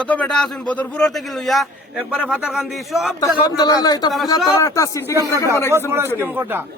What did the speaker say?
যত বেটা আছেন বদরপুরের থেকে লইয়া একবারে পাথারকান্দি সব তা কম দালাল না, এটা পুরা তারা একটা সিন্ডিকেট বানাই দিছে, বুঝছো নি? স্ক্যাম করটা।